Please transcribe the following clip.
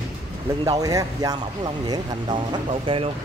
Lưng đôi ha, da mỏng lông nhuyễn, thành đòn rất là ok luôn.